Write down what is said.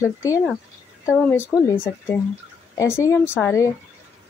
लगती है ना, तब हम इसको ले सकते हैं। ऐसे ही हम सारे।